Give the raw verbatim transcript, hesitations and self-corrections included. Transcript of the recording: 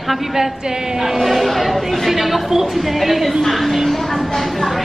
Happy birthday! Happy birthday, Sina, you're four today.